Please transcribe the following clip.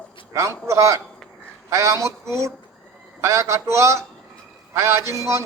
Rampurhat via Amodpur via Katwa via Azimganj.